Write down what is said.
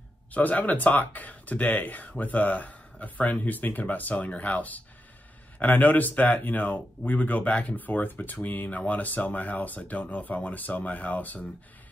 So I was having a talk today with a friend who's thinking about selling her house. And I noticed that, you know, we would go back and forth between, I want to sell my house, I don't know if I want to sell my house. And,